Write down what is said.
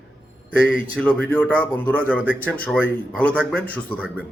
এই ছিল ভিডিওটা বন্ধুরা, যারা দেখছেন সবাই ভালো থাকবেন, সুস্থ থাকবেন।